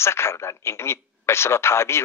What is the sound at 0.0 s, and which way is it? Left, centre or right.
A man's voice, left.